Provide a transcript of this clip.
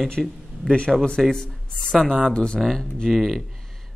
Deixar vocês sanados, né, de